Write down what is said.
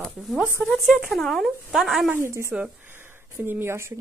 Irgendwas reduziert, keine Ahnung. Dann einmal hier diese, ich finde die mega schön.